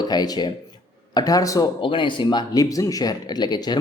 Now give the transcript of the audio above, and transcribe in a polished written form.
ઓળખાય છે. 1879માં લિપ્ઝિગ શહેર એટલે કે